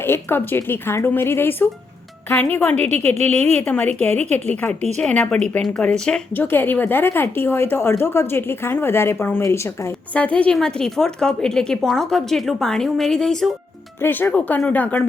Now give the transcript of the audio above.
1 cup જેટલી ખાંડ ઉમેરી દઈશું. ખાંડની ક્વોન્ટિટી કેટલી લેવી એ તમારી કેરી કેટલી ખાટી છે એના પર ડિપેન્ડ કરે છે. જો કેરી વધારે ખાટી હોય તો અડધો કપ જેટલી ખાંડ વધારે પણ ઉમેરી શકાય. સાથે જ એમાં 3/4 કપ એટલે કે પોણો કપ જેટલું પાણી ઉમેરી દઈશું. પ્રેશર કુકરનું ઢાંકણ.